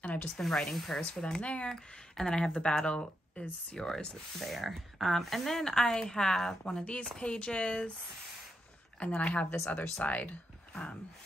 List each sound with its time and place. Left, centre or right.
0.0 s a sound: left
0.4 s speech: centre
1.2 s speech: left
4.4 s speech: centre
6.8 s speech: left
9.0 s speech: left
10.7 s speech: left